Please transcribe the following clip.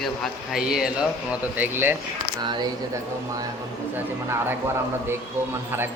ভাত খাইয়ে এলো, তোমরা তো দেখলে। আর এই যে দেখো মা এখন বসে আছে, মানে আরেকবার আমরা দেখবো, মানে আরেকবার।